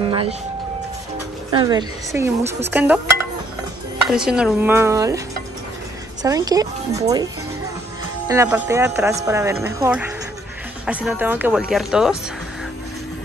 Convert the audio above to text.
Mal. A ver, seguimos buscando. Precio normal. ¿Saben qué? Voy en la parte de atrás para ver mejor. Así no tengo que voltear todos.